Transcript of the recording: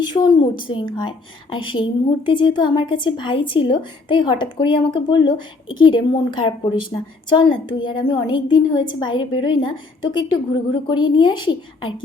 ভীষণ mood swing হয়। আর সেই মুহূর্তে যেহেতু আমার কাছে ভাই ছিল, তাই হঠাৎ করেই আমাকে বলল, কী রে মন খারাপ করিস না, চল না তুই আর আমি অনেক দিন হয়েছে বাইরে বেরোই না, তোকে একটু ঘুরু ঘুরু করিয়ে নিয়ে আসি আর।